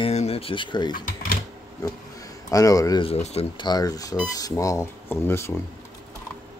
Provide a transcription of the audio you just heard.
And that's just crazy. I know what it is, though. The tires are so small on this one.